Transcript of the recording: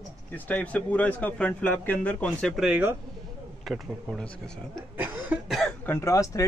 इस टाइप से पूरा इसका फ्रंट फ्लैप के अंदर कॉन्सेप्ट रहेगा, कटवर्क बॉर्डर्स के साथ। Contrast thread.